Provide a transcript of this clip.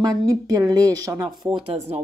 Manipulation of photos now.